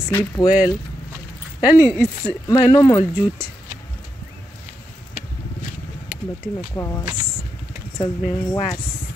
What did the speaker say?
Sleep well. Yani it's my normal duty. But imekuwa worse. It has been worse.